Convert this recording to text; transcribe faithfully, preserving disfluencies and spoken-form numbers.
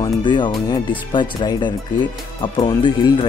வந்து அவங்க டிஸ்பேட்ச் ரைடருக்கு, அப்புறம் வந்து ஹில்.